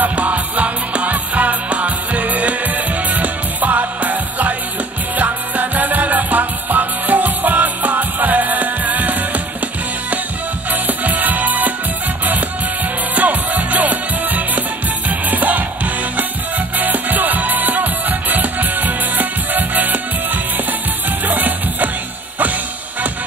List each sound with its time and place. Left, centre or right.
0.0 s music: right
10.7 s music: right
13.1 s music: right
21.3 s music: right